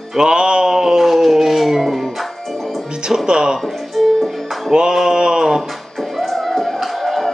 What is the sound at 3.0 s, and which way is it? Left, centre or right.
Speech, centre.